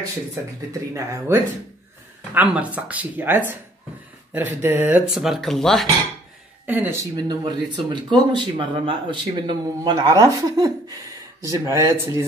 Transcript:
شريت هاد البترينه عاود، عمرت قشيعات رفدات تبارك الله. هنا شي منهم وريتهم لكم وشي مرة ما وشي منهم ما نعرف. جمعات.